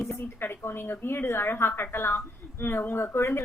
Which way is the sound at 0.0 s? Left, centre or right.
Left.